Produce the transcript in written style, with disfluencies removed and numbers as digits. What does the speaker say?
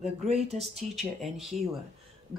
The greatest teacher and healer.